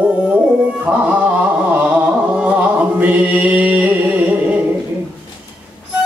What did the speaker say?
かめ。